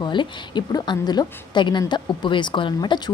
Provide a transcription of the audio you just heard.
ఇప్పుడు అందులో తగినంత ఉప్పు వేసుకోవాలన్నమాట.